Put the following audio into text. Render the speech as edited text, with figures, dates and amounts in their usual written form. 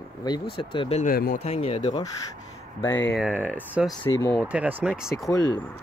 Voyez-vous cette belle montagne de roches? Ben, ça, c'est mon terrassement qui s'écroule.